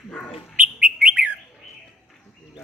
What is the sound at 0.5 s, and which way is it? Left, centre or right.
Bird, right.